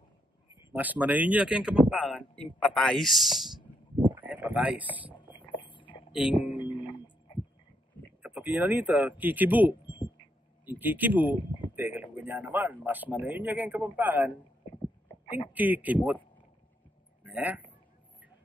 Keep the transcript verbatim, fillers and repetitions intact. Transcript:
Mas manayon niya kayong Kapampangan, ing patais. Eh, patais. Ing katukinan nito, kikibu. Ing kikibu, Tegalugan niya naman, mas manayon niya kayong Kapampangan, ing kikimot. Eh?